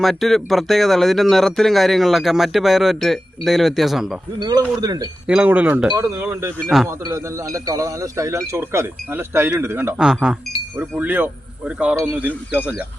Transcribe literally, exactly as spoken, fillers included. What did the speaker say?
മറ്റൊരു പ്രത്യേകത ഉള്ളത് ഇതിന്റെ നിറത്തിലും കാര്യങ്ങളിലൊക്കെ മറ്റ് പയറുമായിട്ട് എന്തെങ്കിലും വ്യത്യാസമുണ്ടോ? ഇത് നീളം കൂടുതലുണ്ട്. നീളം കൂടുതലുണ്ട്. ഒരുപാട് നീളമുണ്ട്. പിന്നെ മാത്രമല്ല, നല്ല നല്ല കളർ, നല്ല സ്റ്റൈൽ, നല്ല ചൊറുക്കാത്, നല്ല സ്റ്റൈലുണ്ട് ഇത് കണ്ടോ. ആ ആ ഒരു പുള്ളിയോ ഒരു കളറോ ഒന്നും ഇതിന് വ്യത്യാസമില്ല.